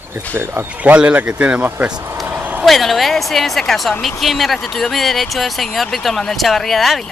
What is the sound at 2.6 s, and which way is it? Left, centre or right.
A woman's voice, centre.